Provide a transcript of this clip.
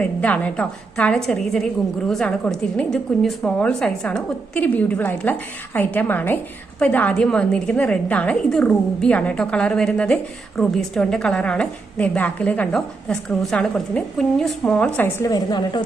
Red ആണ് കേട്ടോ. താഴെ ചെറിയ ചെറിയ ഗുങ്ക്രൂസ് ആണ് കൊടുത്തിരിക്കുന്നത്. ഇത് കുഞ്ഞു സ്മോൾ സൈസാണ്. ഒത്തിരി ബ്യൂട്ടിഫുൾ ആയിട്ടുള്ള ഐറ്റം ആണ്. അപ്പോൾ ഇത് ആദ്യം വന്നിരിക്കുന്നത് റെഡ് ആണ്. ഇത് റൂബി ആണ് കേട്ടോ കളർ വരുന്നത്. റൂബി സ്റ്റോണിന്റെ കളറാണ്. ബാക്കിൽ കണ്ടോ, സ്ക്രൂസ് ആണ് കൊടുത്തിരിക്കുന്നത്. കുഞ്ഞു സ്മോൾ സൈസിൽ വരുന്നതാണ് കേട്ടോ.